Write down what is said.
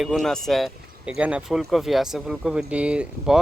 বেগুন আছে, এখানে ফুলকপি আছে, ফুলকপিটি।